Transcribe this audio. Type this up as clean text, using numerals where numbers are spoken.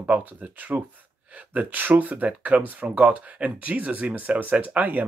About the truth. The truth that comes from God. And Jesus himself said, I am